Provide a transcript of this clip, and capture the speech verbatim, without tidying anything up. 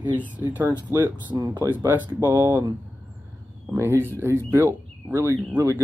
He's, he turns flips and plays basketball, and I mean, he's, he's built really, really good.